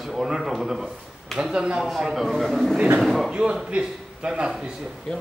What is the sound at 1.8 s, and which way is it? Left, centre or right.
A man's voice, centre.